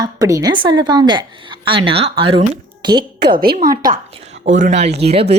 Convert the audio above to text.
அப்படின்னு சொல்லுவாங்க. ஆனா அருண் கேட்கவே மாட்டான். ஒரு நாள் இரவு.